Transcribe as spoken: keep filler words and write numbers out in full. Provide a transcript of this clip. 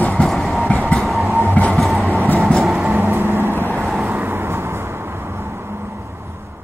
(no speech)